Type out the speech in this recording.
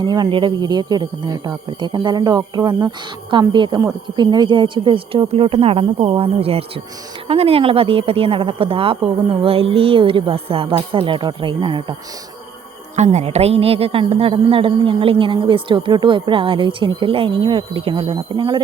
ഈ വണ്ടിയുടെ വീഡിയോ ഒക്കെ എടുക്കുന്നത് കേട്ടോ. അപ്പോഴത്തേക്ക് എന്തായാലും ഡോക്ടർ വന്ന് കമ്പിയൊക്കെ മുറുക്കി. പിന്നെ വിചാരിച്ചു ബസ് സ്റ്റോപ്പിലോട്ട് നടന്ന് പോകാമെന്ന് വിചാരിച്ചു. അങ്ങനെ ഞങ്ങൾ പതിയെ പതിയെ നടന്നപ്പോൾ ദാ പോകുന്നു വലിയൊരു ബസ്സല്ല കേട്ടോ, ട്രെയിനാണ് കേട്ടോ. അങ്ങനെ ട്രെയിനെയൊക്കെ കണ്ട് നടന്ന് നടന്ന് ഞങ്ങളിങ്ങനെ അങ്ങ് ബസ് സ്റ്റോപ്പിലോട്ട് പോയപ്പോഴാണ് ആലോചിച്ച് എനിക്കൊരു ലൈനിങ് മേടിക്കണമല്ലോ. അപ്പം ഞങ്ങളൊരു.